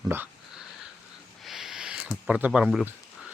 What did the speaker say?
ഉണ്ടോ? അപ്പുറത്തെ പറമ്പിലും.